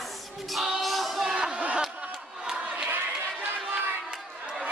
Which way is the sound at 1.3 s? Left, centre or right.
Centre.